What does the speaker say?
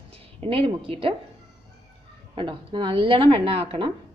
എണ്ണയിൽ മുക്കിയിട്ട് കണ്ടോ, നല്ലോണം എണ്ണ ആക്കണം.